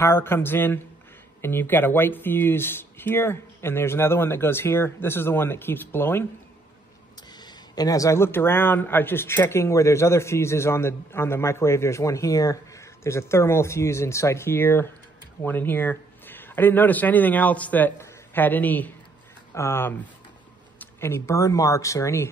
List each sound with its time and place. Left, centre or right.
0.0 s speech: centre
7.3 s speech: centre